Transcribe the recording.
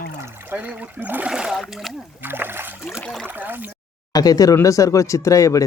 पहले वो ट्रिब्यूट में डाल दिया ना। నాకైతే రెండోసారి కూడా చిత్రాయ పడింది.